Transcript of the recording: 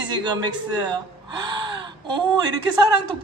지금 맥스. 오, 이렇게 사랑.